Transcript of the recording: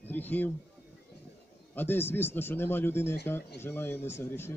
Гріхів. А десь, звісно, що нема людини, яка желає не согрішити.